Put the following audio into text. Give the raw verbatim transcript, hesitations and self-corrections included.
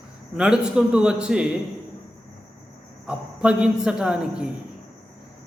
నడుచుకుంటూ వచ్చి అప్పగించటానికి.